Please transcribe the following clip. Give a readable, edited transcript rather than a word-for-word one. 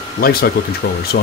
Lifecycle controller. So